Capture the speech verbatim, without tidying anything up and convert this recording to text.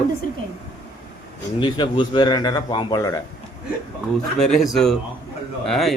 ఇంగ్లీష్లో గూస్బెర్రీ అంటారా పాంపళ్ళోడా? గూస్బెర్రీస్.